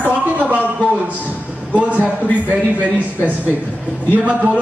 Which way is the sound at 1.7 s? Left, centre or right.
Right.